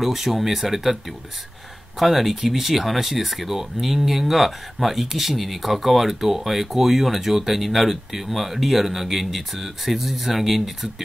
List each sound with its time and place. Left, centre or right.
0.0 s speech: centre
2.0 s speech: centre